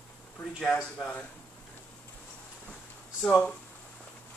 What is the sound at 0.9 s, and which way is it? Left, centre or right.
Speech, centre.